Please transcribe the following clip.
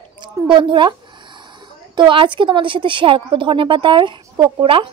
বন্ধুরা, তো আজকে তোমাদের সাথে শেয়ার করবো ধনেপাতার পকোড়া।